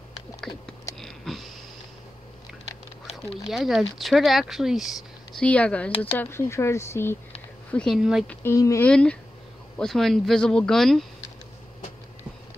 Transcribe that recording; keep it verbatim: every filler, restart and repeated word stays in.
Okay. So yeah, guys, try to actually see. Yeah, guys, let's actually try to see if we can like aim in with my invisible gun.